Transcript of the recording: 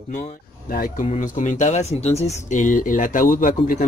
No, como nos comentabas, entonces el ataúd va completamente.